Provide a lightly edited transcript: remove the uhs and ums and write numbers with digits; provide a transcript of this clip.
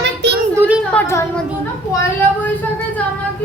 দুদিন পর জন্মদিন। পয়লা বৈশাখে জামা।